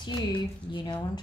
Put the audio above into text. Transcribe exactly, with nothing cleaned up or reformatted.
You, you know what I'm